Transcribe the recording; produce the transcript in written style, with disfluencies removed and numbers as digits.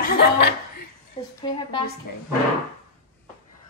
No. Just put her back. Just kidding.